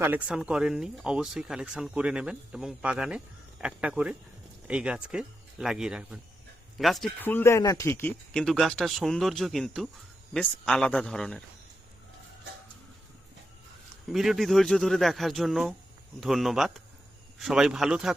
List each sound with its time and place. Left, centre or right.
0.0 s speech: centre
14.1 s speech: centre